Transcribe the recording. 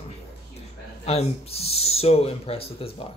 I'm so impressed with this box.